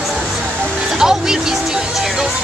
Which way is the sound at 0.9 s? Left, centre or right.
Centre.